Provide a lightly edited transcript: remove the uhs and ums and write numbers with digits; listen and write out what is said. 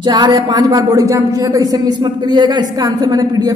4 या 5 बार board exam पूछा है, तो इसे मिस मत करिएगा। इसका आंसर मैंने PDF।